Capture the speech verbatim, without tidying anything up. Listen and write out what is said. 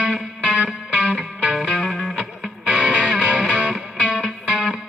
(no speech)